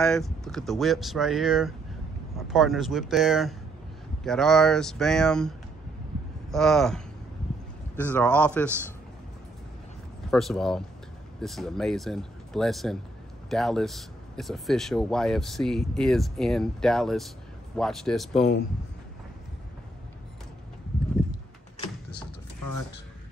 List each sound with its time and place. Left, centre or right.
0.0 s speech: centre
6.5 s speech: centre
10.3 s speech: centre
21.7 s door: left